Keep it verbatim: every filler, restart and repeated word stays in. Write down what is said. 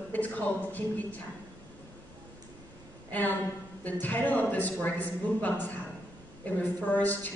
It's called Kim Ki-chang. And the title of this work is Munbangsawi. It refers to